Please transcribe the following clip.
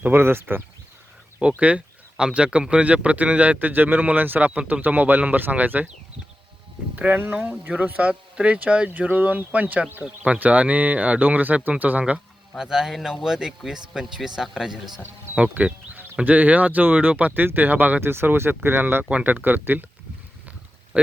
जबरदस्त. ओके, आमच्या कंपनीचे प्रतिनिधी आहेत ते जमीर मुलांनी सर, आपण तुमचा मोबाईल नंबर सांगायचा आहे. 9307430275. आणि डोंगरे साहेब, तुमचा सांगा. माझा आहे 9021251107. ओके, म्हणजे हे हा जो व्हिडिओ पाहतील ते ह्या भागातील सर्व शेतकऱ्यांना कॉन्टॅक्ट करतील.